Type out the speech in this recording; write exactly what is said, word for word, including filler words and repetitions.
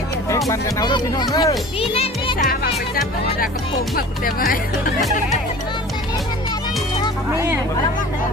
เอ็กปันกันเอาเด้อพี่น้องเด้อ สาบไปจับมาจากกระโปรงมาเต็มไหม